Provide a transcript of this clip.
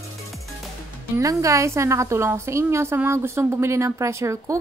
Yun lang guys, sana nakatulong ako sa inyo sa mga gustong bumili ng pressure cooker.